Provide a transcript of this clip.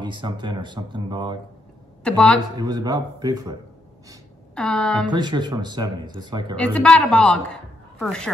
Something or something bog. The bog? It was about Bigfoot. I'm pretty sure it's from the 70s. It's like it's about a bog, for sure.